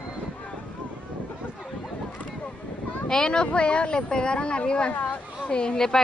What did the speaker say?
No fue out, le pegaron arriba. Sí, le pegaron.